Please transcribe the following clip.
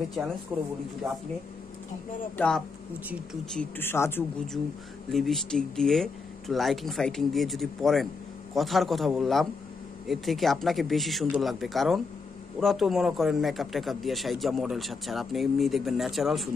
Challenge করে বলি, যদি আপনি টাপ কুচি টুচি একটু সাজু গুজু লিপস্টিক দিয়ে একটু লাইটিং ফাইটিং দিয়ে যদি পরেন, কথার কথা বললাম, এর থেকে আপনাকে বেশি সুন্দর লাগবে। কারণ ওরা তো মনে করেন makeup take up দিয়ে সাইজা মডেল সাজছে, আর আপনি এমনি দেখবেন ন্যাচারাল সুন্দর।